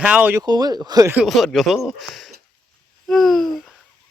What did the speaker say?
เห่าอยู่คู่มื้อ โพดกะโพ